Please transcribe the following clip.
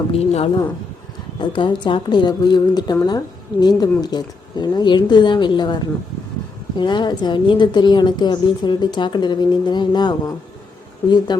அப்படின்னாலும் அதுக்காக சாக்கடையில் போய் விழுந்துட்டோம்னா நீந்த முடியாது. ஏன்னா எழுந்து தான் வெளில வரணும். ஏன்னா நீந்த தெரியும் எனக்கு அப்படின்னு சொல்லிட்டு சாக்கடையில் போய் நீந்தினா என்ன ஆகும்? உயிர் தான்.